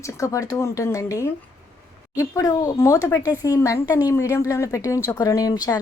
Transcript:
చిక్కపడుతూ ఉంటుందండి. ఇప్పుడు మూత పెట్టేసి మంటని మీడియం ఫ్లేమ్లో పెట్టి ఉంచి ఒక 2 నిమిషాలు.